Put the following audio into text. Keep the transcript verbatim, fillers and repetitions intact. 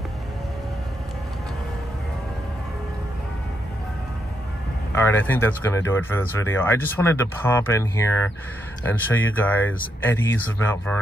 All right, I think that's gonna do it for this video. I just wanted to pop in here and show you guys Eddie's of Mount Vernon.